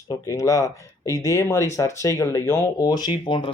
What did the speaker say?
ஓகேங்களா? இதே மாதிரி சர்ச்சைகள்லையும் ஓஷி போன்ற